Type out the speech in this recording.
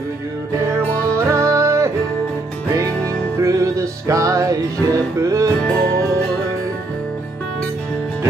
You hear what I hear ringing through the sky, shepherd boy?